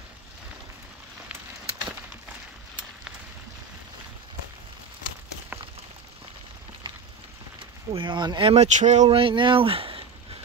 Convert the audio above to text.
We're on Emma Trail right now.